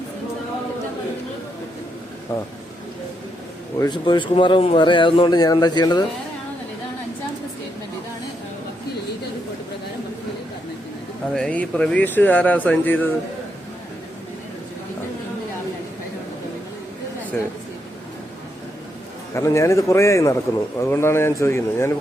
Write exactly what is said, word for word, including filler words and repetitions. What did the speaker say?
ആ, പ്രവീഷ് പ്രവീഷ് കുമാറും വേറെ ആകുന്നതുകൊണ്ട് ഞാൻ എന്താ ചെയ്യേണ്ടത്? വേറെ ആണോന്നല്ല, ഇതാണ് അഞ്ചാമത്തെ സ്റ്റേറ്റ്മെന്റ്. ഇതാണ് ആ, വക്കീൽ ലീഗൽ റിപ്പോർട്ട് പ്രകാരം വക്കീൽ പറഞ്ഞിരിക്കുന്നത്. അതെ, ഈ പ്രവീഷ് ആരാ സൈൻ ചെയ്തത്? ഇന്ന് രാവിലെ. ശരി, കാരണം ഞാനിത് കുറേയായി നടക്കുന്നു, അതുകൊണ്ടാണ് ഞാൻ ചോദിക്കുന്നത്. ഞാൻ.